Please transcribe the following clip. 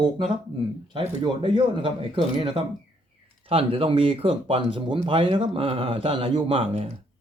กนะครับใช้ประโยชน์ได้เยอะนะครับไอ้เครื่องนี้นะครับ ท่านจะต้องมีเครื่องปั่นสมุนไพรนะครับท่านอายุมากเนี่ย